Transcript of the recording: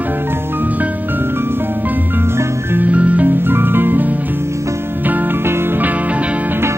(no speech)